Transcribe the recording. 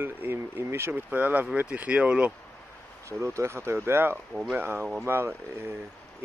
אם מישהו מתפלל עליו באמת יחיה או לא. שאלו אותו איך אתה יודע? הוא אמר,